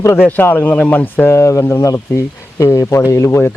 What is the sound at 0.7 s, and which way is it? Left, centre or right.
Speech, centre.